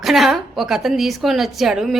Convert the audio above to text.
పక్కన ఒక అతను తీసుకొని వచ్చాడు.